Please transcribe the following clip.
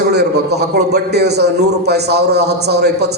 ಇರ್ಬೇಕು. ಹಾಕೊಳ್ಳೋ ಬಟ್ಟೆ 100 ರೂಪಾಯಿ, 1000, 10,000, 20,000.